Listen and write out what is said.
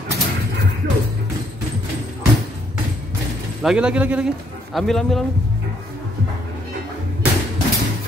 Lagi, lagi, lagi, lagi. Ambil, ambil, ambil.